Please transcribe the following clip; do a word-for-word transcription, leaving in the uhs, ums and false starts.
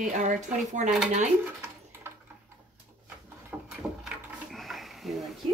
They are twenty-four ninety-nine. Really cute.